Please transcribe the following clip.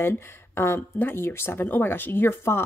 Not year 7. Oh my gosh, year 5.